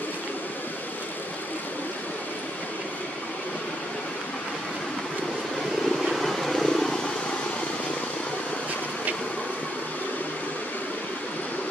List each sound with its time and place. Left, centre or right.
5.9 s vehicle: centre